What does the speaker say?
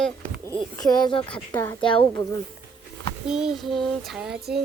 그래서 갔다. 냐오불은. 히히, 자야지.